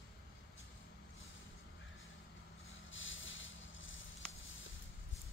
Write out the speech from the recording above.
(no speech)